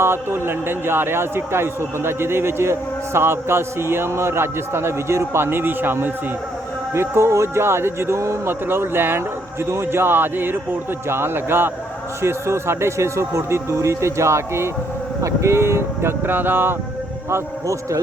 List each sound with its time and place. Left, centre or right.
0.0 s a man's voice: right
6.9 s a man's voice: right
8.4 s a man's voice: right
12.2 s speech: right
15.2 s a man's voice: right
17.2 s speech: right